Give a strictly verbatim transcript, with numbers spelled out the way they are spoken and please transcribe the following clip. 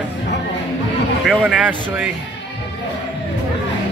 Bill and Ashley.